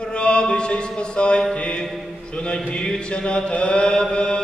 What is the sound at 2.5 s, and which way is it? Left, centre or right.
Chant, centre.